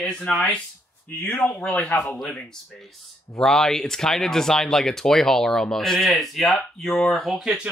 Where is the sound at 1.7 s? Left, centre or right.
Centre.